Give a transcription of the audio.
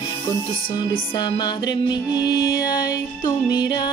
Con tu sonrisa, madre mía, y tu mirada.